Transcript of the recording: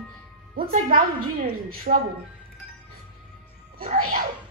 Looks like Bowser Jr. is in trouble. Mario!